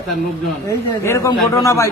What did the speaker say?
এরকম ঘটনা ভাই।